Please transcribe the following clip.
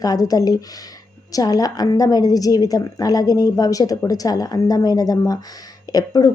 కాదు తల్లి. చాలా అందమైనది జీవితం. అలాగే నీ భవిష్యత్తు కూడా చాలా అందమైనదమ్మా. ఎప్పుడు.